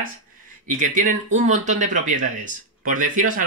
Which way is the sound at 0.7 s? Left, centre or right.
Centre.